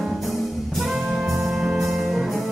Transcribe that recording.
(no speech)